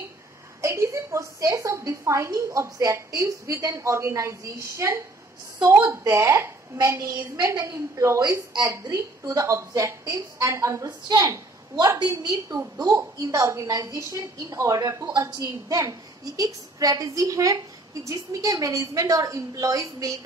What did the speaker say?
It is a process of defining objectives with an organization so that management and employees agree to the objectives and understand what they need to do in the organization in order to achieve them. ये एक strategy है कि जिसमें के management और employees मिलकर।